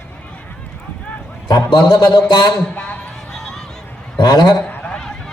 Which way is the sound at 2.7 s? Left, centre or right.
Left.